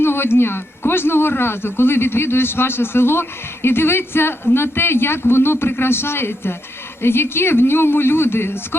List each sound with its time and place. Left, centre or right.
0.0 s a man's voice: left